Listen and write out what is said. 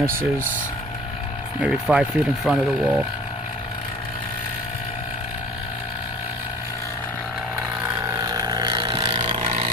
This is maybe 5 feet in front of the wall.